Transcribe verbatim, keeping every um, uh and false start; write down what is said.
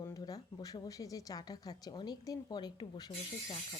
বন্ধুরা, বসে বসে যে চাটা খাচ্ছি, অনেক দিন পর একটু বসে বসে চা খাচ্ছি।